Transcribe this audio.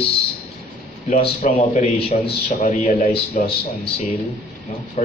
Loss from operations tsaka realized loss on sale, no? For